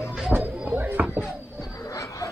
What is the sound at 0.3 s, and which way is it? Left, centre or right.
Music, right.